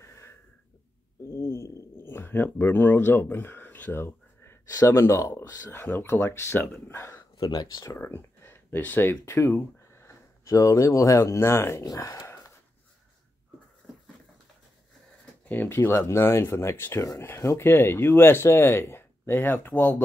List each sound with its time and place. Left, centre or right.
0.0 s a sound: left
4.7 s speech: left
5.7 s speech: left
7.3 s speech: left
8.0 s a sound: left
8.8 s speech: left
9.2 s speech: left
11.8 s speech: left
12.2 s a sound: left
13.8 s dog: centre
15.4 s speech: left